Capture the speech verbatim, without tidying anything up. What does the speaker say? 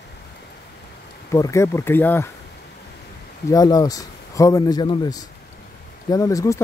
¿Por qué? Porque ya, ya los jóvenes ya no les, ya no les gusta.